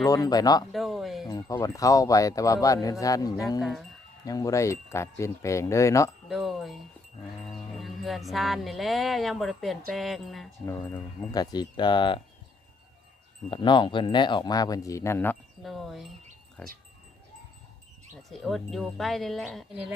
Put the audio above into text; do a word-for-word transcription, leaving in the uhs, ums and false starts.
ล้นไปเนาะ โดย อืมเพราะบรรเทาไปแต่ว่าบ้านเรือนชานนี่ยังยังบ่ได้การเปลี่ยนแปลงเลยเนาะ โดย อ๋อ ยังเฮือนซานนี่แหละยังบ่ได้เปลี่ยนแปลงนะ โดยโดยมันก็สิเอ่อบัดน้องเพิ่นได้ออกมาเพิ่นสินั่นเนาะ โดย ครับ ก็สิอดอยู่ไปนี่แหละนี่แหละ